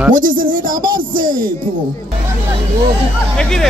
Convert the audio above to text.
মজিসের head আবার save.